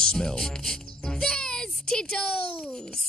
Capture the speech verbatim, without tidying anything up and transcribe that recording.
Smell. There's Tiddles!